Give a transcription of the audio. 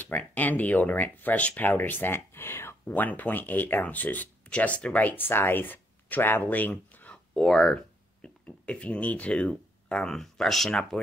And deodorant, fresh powder scent, 1.8 ounces. Just the right size, traveling, or if you need to freshen up.